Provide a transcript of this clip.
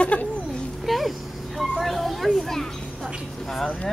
Good. How far along are you, honey?